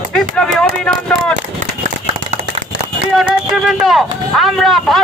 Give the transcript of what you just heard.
বিপ্লবী অভিনন্দন। প্রিয় নেতৃবৃন্দ, আমরা।